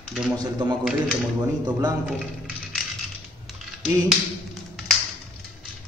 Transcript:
Vemos el tomacorriente muy bonito, blanco. Y